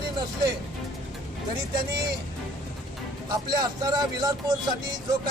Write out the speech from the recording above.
नसले तरी त्यांनी आपल्या असणारा विलासपूरसाठी जो.